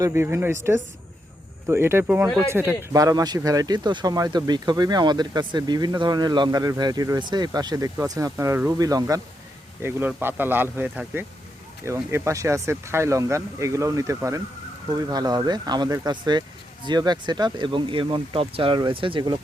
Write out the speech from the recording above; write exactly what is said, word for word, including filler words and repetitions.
বিভিন্ন স্টেজ। তো এটাই প্রমাণ করছে এটা বারো মাসি ভ্যারাইটি। তো সম্মানিত বৃক্ষপ্রেমী, আমাদের কাছে বিভিন্ন ধরনের লঙ্গানের ভ্যারাইটি রয়েছে। এই পাশে দেখতে পাচ্ছেন আপনারা রুবি লঙ্গান, এগুলোর পাতা লাল হয়ে থাকে, এবং এ পাশে আছে থাই লঙ্গান, এগুলোও নিতে পারেন, খুবই ভালো হবে। আমাদের কাছে geo bag set এবং এমন টপ চারা রয়েছে যেগুলো।